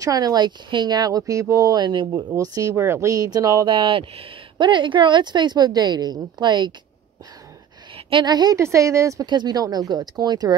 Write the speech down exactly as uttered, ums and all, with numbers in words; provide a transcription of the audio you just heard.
Trying to like hang out with people and we'll see where it leads and all that. But it, girl, it's Facebook dating. Like, and I hate to say this because we don't know what's going through.